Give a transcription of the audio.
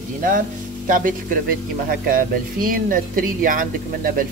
دينار. كعبات الكروفيت كيما هكا ب2000، التريليا عندك منا.